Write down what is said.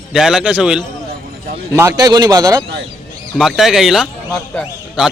द्यायला कसं होईल? मागताय कोणी बाजारात? मागताय का हिला? मागताय.